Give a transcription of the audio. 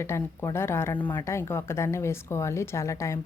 కూడా రారనమాట. ఇంకా ఒక్కదాన్నే వేసుకోవాలి, చాలా టైం.